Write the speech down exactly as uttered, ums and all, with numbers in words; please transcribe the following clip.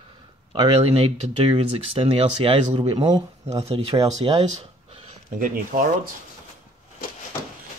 I really need to do is extend the L C As a little bit more, the R thirty-three L C As, and get new tie rods.